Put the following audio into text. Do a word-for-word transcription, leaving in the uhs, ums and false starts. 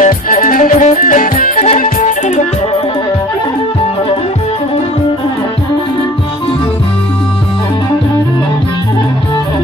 (no speech)